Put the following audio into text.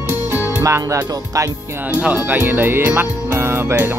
Mang ra chỗ canh thợ canh đấy mắt về xong.